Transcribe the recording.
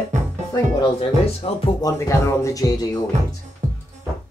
I think what I'll do is I'll put one together on the JD08.